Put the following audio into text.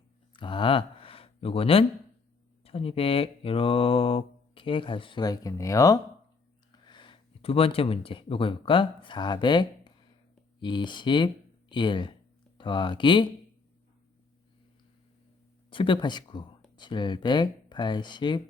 아, 요거는 1200 이렇게 갈 수가 있겠네요. 두 번째 문제 요거 해볼까? 421 더하기 789, 780.